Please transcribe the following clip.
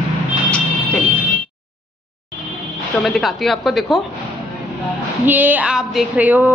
चलिए तो मैं दिखाती हूँ आपको। देखो ये आप देख रहे हो।